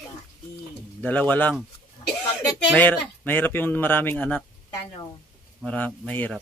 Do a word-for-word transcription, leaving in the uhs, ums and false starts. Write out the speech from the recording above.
Bai. Dalawa lang. Pagdating Mahirap, mahirap yung maraming anak. Tano. Mara, mahirap.